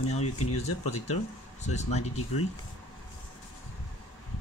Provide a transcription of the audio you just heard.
Now you can use the projector. So it's 90 degree.